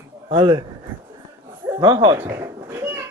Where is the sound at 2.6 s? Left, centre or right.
Right.